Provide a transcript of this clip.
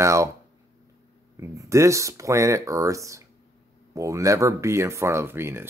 Now, this planet Earth will never be in front of Venus.